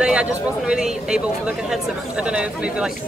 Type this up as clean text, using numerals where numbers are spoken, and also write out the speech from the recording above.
I just wasn't really able to look ahead so much. I don't know if maybe like